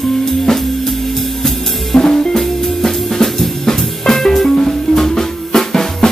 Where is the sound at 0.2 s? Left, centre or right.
Centre.